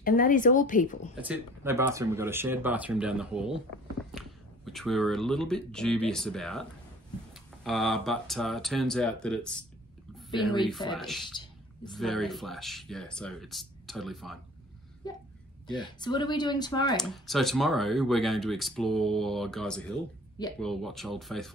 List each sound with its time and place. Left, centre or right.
0.0 s speech: left
1.1 s speech: centre
4.1 s a sound: centre
4.6 s speech: centre
10.3 s speech: centre
11.0 s speech: centre
15.7 s speech: centre
16.9 s speech: centre